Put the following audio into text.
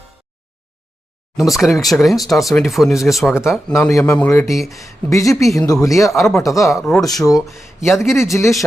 ನಮಸ್ಕಾರ ವೀಕ್ಷಕರೇ, ಸ್ಟಾರ್ 74 ನ್ಯೂಸ್ಗೆ ಸ್ವಾಗತ. ನಾನು ಎಂ.ಎಂ. ಮಂಗಳಗಟ್ಟಿ. ಬಿಜೆಪಿ ಹಿಂದೂ ಹುಲಿಯ ಆರ್ಭಟದ ರೋಡ್ ಶೋ ಯಾದಗಿರಿ ಜಿಲ್ಲೆ.